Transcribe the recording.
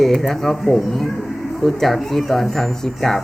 นะครับผมรู้จักพี่ตอนทำคลิปกาก